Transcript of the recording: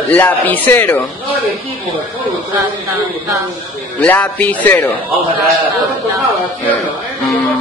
Lapicero. Lapicero.